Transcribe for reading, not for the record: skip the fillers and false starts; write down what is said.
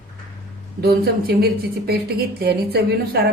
2 चमचे मिरचीची पेस्ट घेतली आणि चवीनुसार.